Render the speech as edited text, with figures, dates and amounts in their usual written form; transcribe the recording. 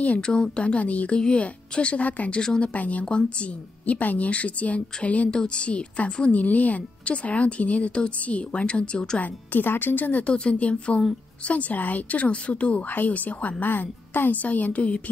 眼中短短的一个月，却是他感知中的百年光景。以百年时间锤炼斗气，反复凝练，这才让体内的斗气完成九转，抵达真正的斗尊巅峰。算起来，这种速度还有些缓慢，但萧炎对于平。